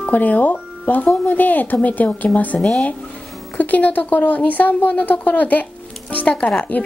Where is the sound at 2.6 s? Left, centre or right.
Centre.